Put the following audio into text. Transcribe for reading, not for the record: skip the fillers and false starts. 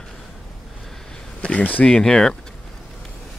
You can see in here,